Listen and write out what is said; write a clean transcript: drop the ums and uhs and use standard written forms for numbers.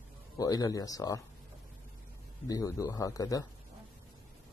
وإلى اليسار بهدوء هكذا.